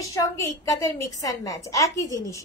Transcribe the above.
সঙ্গে ইক্কাতের mix and match একই জিনিস।